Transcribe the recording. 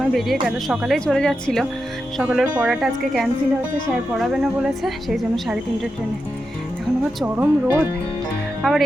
বেরিয়ে গেল, সকালেই চলে যাচ্ছিল। সকালের পড়াটা আজকে ক্যান্সেল হয়েছে, স্যার পড়াবে না বলেছে, সেই জন্য 3:30 ট্রেনে। এখন আবার চরম রোদ, আবার।